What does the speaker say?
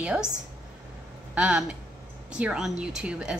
Videos here on YouTube as